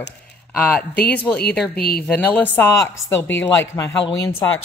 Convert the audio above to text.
These will either be vanilla socks, they'll be like my Halloween socks.